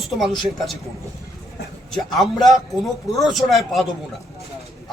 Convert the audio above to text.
মানুষের কাছে করব যে আমরা কোনো প্ররোচনায় পা দেবো না।